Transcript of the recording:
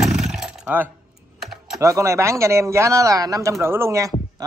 Rồi. Rồi con này bán cho anh em giá nó là 550 luôn nha.